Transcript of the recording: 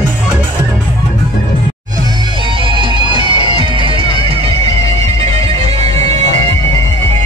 (no speech)